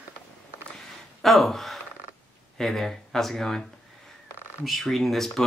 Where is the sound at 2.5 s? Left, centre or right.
Centre.